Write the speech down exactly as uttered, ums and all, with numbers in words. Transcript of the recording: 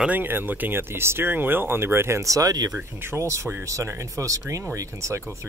Running and looking at the steering wheel on the right hand side, you have your controls for your center info screen where you can cycle through.